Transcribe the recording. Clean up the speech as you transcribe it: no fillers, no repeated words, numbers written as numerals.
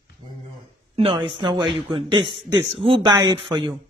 Where you going? No, it's not where you're going. This. Who buy it for you?